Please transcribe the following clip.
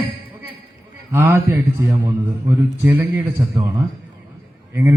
ആദ്യമായിട്ട് ചെയ്യാൻ പോകുന്നത് ഒരു ചിലങ്കയുടെ ശബ്ദമാണ്. എങ്ങനെ?